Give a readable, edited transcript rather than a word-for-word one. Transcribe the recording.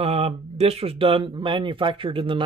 This was done, manufactured in the